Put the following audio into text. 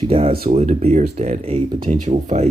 You guys, so it appears that a potential fight